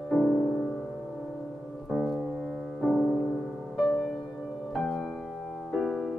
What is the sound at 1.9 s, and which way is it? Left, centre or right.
Piano, centre.